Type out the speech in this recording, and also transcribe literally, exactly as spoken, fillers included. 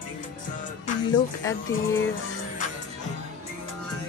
Look at these.